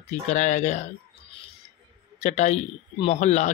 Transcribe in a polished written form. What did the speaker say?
कराया गया। चटाई मोहल्ला।